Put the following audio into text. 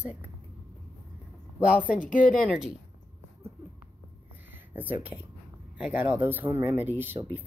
Sick. Well, I'll send you good energy. That's okay. I got all those home remedies. She'll be